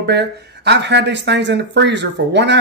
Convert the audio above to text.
Bit. I've had these things in the freezer for 1